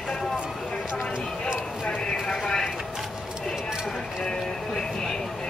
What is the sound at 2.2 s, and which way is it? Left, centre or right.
Vehicle, left.